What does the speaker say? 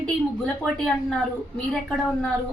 ముగ్గుల పోటీ అంటున్నారు, మీరెక్కడ ఉన్నారు?